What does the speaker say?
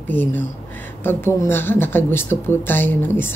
Pilipino. Pag po nakagusto po tayo ng isang